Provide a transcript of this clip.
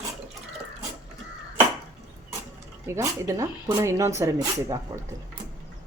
ಈಗ ಇದನ್ನು ಪುನಃ ಇನ್ನೊಂದು ಸರಿ ಮಿಕ್ಸಿಗೆ ಹಾಕ್ಕೊಳ್ತೀನಿ.